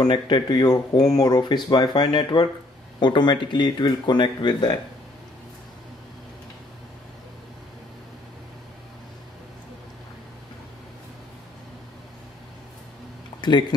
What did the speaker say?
Connected to your home or office Wi-Fi network, automatically it will connect with that. Click